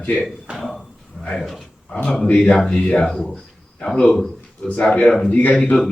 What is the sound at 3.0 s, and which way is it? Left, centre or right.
A man's voice, centre.